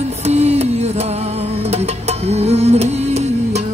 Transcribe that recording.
في روض.